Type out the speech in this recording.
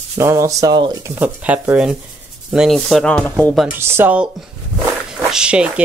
Normal salt, you can put pepper in, and then you put on a whole bunch of salt, shake it.